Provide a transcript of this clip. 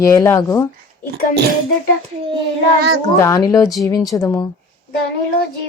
ఏలాగు ఇక మీదట ఎలాగూ దానిలో జీవించుదుము? దానిలో.